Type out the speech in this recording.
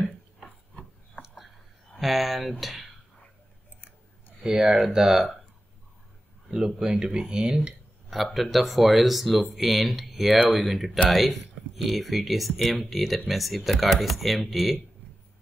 And here the loop going to be end. After the for else loop end, here we're going to type if it is empty, that means if the cart is empty.